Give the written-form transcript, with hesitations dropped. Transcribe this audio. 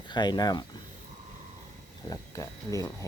คายน้ำ แล้วก็เร่งให้